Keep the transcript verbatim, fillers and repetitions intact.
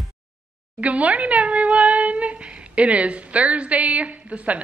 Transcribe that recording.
Good morning, everyone. It is Thursday. The sun